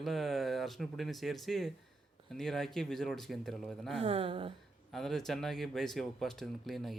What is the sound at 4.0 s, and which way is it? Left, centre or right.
Speech, right.